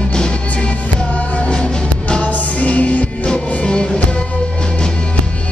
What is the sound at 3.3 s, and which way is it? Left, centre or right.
Music, left.